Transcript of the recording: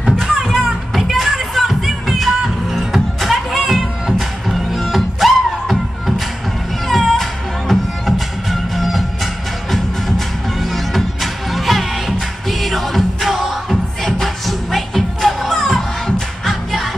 Come on, y'all. If y'all know this song, sing with me, y'all. Clap your hands. Woo! Yeah. Hey, get on the floor. Say what you waiting for. I got.